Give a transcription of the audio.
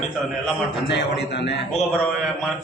ಹೊಡಿತಾನೆ, ಎಲ್ಲ ಮಾಡ್ತಾನೆ. ಹೊಡಿತಾನೆ. ಹೋಗೋ ಬರೋ.